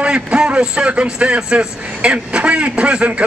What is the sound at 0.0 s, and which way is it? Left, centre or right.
A man's voice, right.